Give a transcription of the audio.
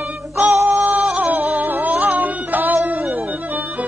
講到。